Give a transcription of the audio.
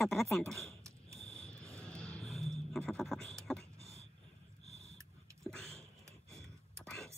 100%. Хоп-хоп-хоп-хоп.